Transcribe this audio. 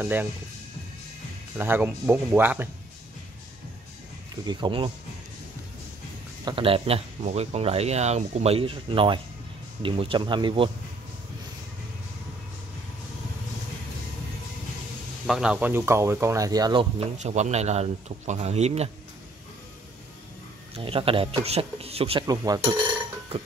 Đen là hai con, bốn con bộ áp này, cực kỳ khủng luôn, rất là đẹp nha. Một cái con đẩy, một con Mỹ rất nòi, điện 120V. Bác nào có nhu cầu về con này thì alo, những sản phẩm này là thuộc phần hàng hiếm nha. Đấy, rất là đẹp, xuất sắc luôn và cực cực.